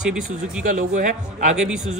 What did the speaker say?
भी सुजुकी का लोगो है, आगे भी।